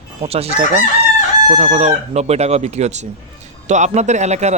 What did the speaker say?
85 টাকা, কোথাও কোথাও 90 টাকাও বিক্রি হচ্ছে। তো আপনাদের এলাকার।